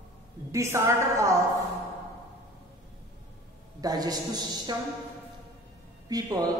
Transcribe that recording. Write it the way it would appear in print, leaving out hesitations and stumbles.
Disorder of digestive system. People